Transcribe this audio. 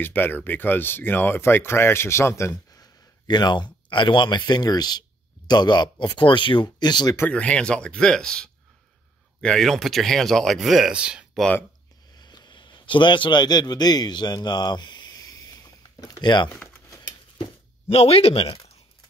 Better because, you know, if I crash or something, you know, I don't want my fingers dug up. Of course, you instantly put your hands out like this. You know, you don't put your hands out like this, but so that's what I did with these. And yeah. No, wait a minute.